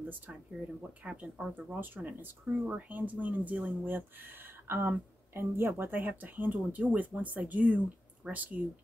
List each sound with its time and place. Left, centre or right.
0.0 s speech: right
4.6 s speech: right